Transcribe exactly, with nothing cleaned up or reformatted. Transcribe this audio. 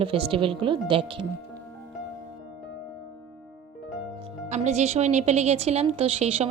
ফেস্টিভ্যালগুলো দেখেন। আমরা যে সময় নেপালে গেছিলাম, তো সেই সময়।